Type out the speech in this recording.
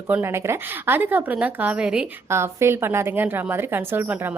இருக்கும்னு நினைக்கிறேன். அதுக்கப்புறம் தான் காவேரி ஃபீல் பண்ணாதீங்கன்ற மாதிரி கன்சோல் பண்ணுற.